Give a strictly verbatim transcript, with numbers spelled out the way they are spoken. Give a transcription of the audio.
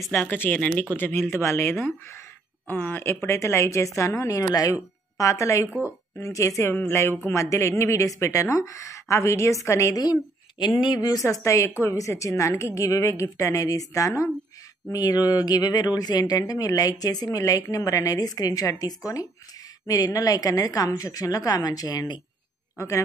దాకా చేయనండి, కొంచెం హెల్త్ బాగాలేదు. ఎప్పుడైతే లైవ్ చేస్తానో నేను లైవ్ పాత లైవ్కు నేను చేసే లైవ్కు మధ్యలో ఎన్ని వీడియోస్ పెట్టానో ఆ వీడియోస్కి అనేది ఎన్ని వ్యూస్ వస్తాయి, ఎక్కువ వ్యూస్ వచ్చిన దానికి give away gift అనేది ఇస్తాను. మీరు give away rules ఏంటంటే మీరు లైక్ చేసి మీ లైక్ నెంబర్ అనేది స్క్రీన్ షాట్ తీసుకొని మీరు ఎన్నో లైక్ అనేది కామెంట్ సెక్షన్లో కామెంట్ చేయండి. ఓకేనా?